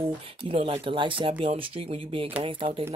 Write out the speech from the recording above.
You know, like the lights that be on the street when you being gangsta out there.